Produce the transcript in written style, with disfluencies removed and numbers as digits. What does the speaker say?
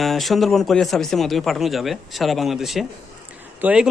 সুন্দরবন কোরিয়ার সার্ভিসের মাধ্যমে পাঠানো যাবে সারা বাংলাদেশে। তো এইগুলো।